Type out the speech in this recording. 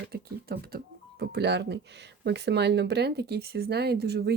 Такий, тобто популярний максимально бренд, який всі знають, дуже вигідний.